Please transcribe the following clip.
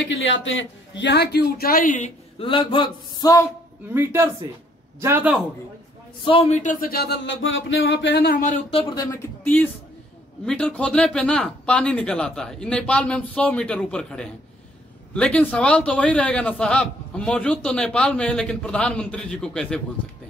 के लिए आते हैं। यहाँ की ऊंचाई लगभग 100 मीटर से ज्यादा होगी, 100 मीटर से ज्यादा लगभग। अपने वहां पे है ना, हमारे उत्तर प्रदेश में कि 30 मीटर खोदने पे ना पानी निकल आता है। नेपाल में हम 100 मीटर ऊपर खड़े हैं। लेकिन सवाल तो वही रहेगा ना साहब, हम मौजूद तो नेपाल में है, लेकिन प्रधानमंत्री जी को कैसे भूल सकते हैं।